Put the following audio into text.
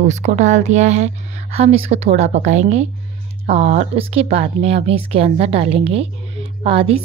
उसको डाल दिया है। हम इसको थोड़ा पकाएंगे और उसके बाद में अभी इसके अंदर डालेंगे आधी।